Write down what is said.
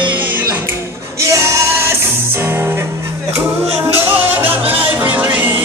Yes. Know that life is real.